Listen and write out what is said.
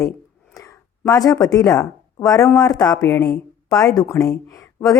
माझ्या पतीला वारंवार ताप येणे, पाय दुखणे वगैरे.